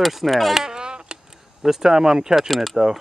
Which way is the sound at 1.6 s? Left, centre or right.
Centre.